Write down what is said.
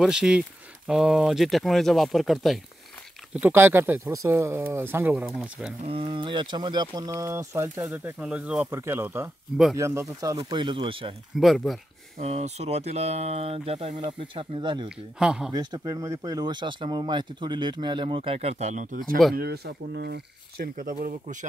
वर्षी जे टेक्नॉलॉजीचा वापर करताय तर तो काय करताय, थोडंसं सांगा बरं आम्हाला सगळ्यांना. याच्यामध्ये आपण सॉइल चार्जर टेक्नॉलॉजीचा वापर केला होता. यंदाचं चालू पहिलंच वर्ष आहे. बर बर. सुरुवातीला ज्या टायमिंगला आपली छाटणी झाली होती, हां हां रेस्ट पिरियडमध्ये पहिलं वर्ष असल्यामुळे माहिती थोडी लेट मिळाल्यामुळे काय करता आलं नव्हतं. तर छाटणीच्या वेळेस आपण शेणखताबरोबर कृषी.